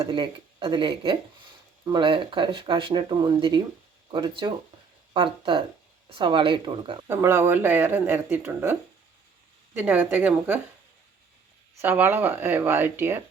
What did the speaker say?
അതിലേക്ക് നമ്മൾ കാഷ്നട്ടും മുന്തിരിയും കുറച്ച് വറുത്ത സവാള ഇട്ട് കൊടുക്കാം. നമ്മൾ ആ ഒരു ലെയർ നിരത്തിയിട്ടുണ്ട്. ഇതിന്റെ അകത്തേക്ക് നമുക്ക് സവാള വഴറ്റിയ.